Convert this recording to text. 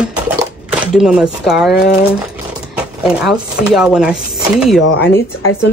Do my mascara, and I'll see y'all when I see y'all. I still